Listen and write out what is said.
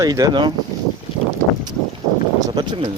Idę, no. Zobaczymy.